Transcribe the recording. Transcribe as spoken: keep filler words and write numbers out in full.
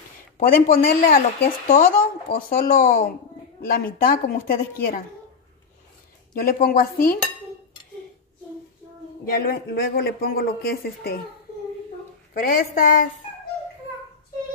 Pueden ponerle a lo que es todo o solo la mitad, como ustedes quieran. Yo le pongo así. Ya luego le pongo lo que es este fresas.